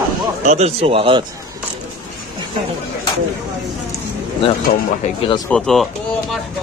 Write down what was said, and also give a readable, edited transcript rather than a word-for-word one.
Ɣad تصور, ɣad. Aqa-wem Muḥi, ggiɣ-as photo.